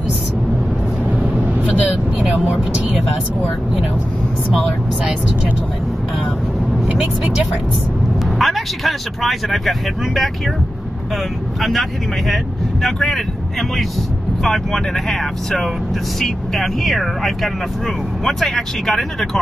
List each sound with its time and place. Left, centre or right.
1.1 s vehicle: right
2.4 s speech: right
8.4 s speech: centre
11.6 s speech: centre